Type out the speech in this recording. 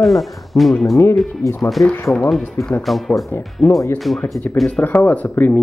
Нужно мерить и смотреть, что вам действительно комфортнее. Но если вы хотите перестраховаться при